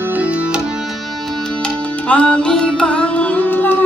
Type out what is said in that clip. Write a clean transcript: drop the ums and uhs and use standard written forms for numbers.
আমি বাংলা।